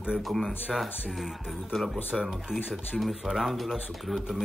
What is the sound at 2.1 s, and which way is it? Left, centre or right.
Speech, centre.